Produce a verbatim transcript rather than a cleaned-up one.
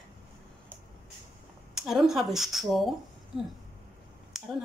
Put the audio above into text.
I don't have a straw. Mm. I don't.